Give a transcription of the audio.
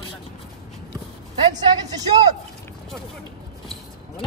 10 seconds to shoot!